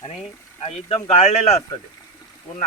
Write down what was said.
आणि एकदम गाळलेलं असतं ते पूर्ण.